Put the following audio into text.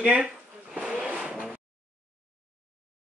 Again?